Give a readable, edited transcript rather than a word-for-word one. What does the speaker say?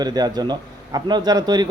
করে দেওয়ার জন্য। আপনারা যারা তৈরি।